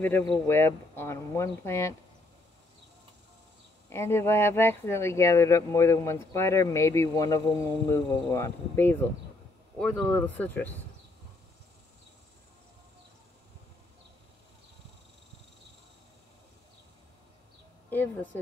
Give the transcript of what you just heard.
Bit of a web on one plant, and if I have accidentally gathered up more than one spider, maybe one of them will move over onto the basil or the little citrus. If the